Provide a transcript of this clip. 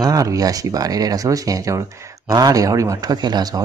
900လို့ရရှိပါတယ်တဲ့။ဒါဆိုလို့ရှိရင်ကျွန်တော်တို့9လေဟောဒီမှာထွက်ခဲ့လားဆို။